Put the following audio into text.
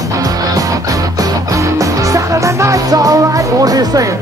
Saturday night's all right. I want to hear you sing it.